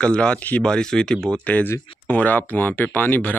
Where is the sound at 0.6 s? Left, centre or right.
Centre.